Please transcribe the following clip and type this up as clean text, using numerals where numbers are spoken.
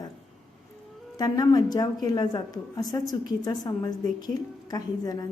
त्यांना मज्जाव केला जातो असा चुकीचा समज देखील काही जणांचा.